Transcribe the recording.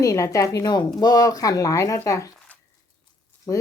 นี่ล่ะจ้าพี่น้องบ่คั่นหลายเนาะจ้า